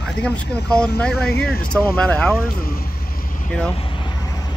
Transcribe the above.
I think I'm just gonna call it a night right here. Just tell them I'm out of hours and, you know.